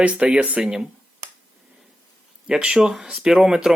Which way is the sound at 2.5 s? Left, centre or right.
Centre.